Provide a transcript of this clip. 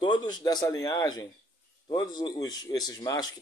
Todos dessa linhagem, todos esses machos que